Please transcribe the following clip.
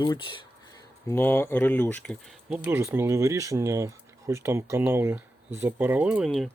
Йдуть на релюшки. Ну, дуже сміливе рішення, хоч там канали запаралелені.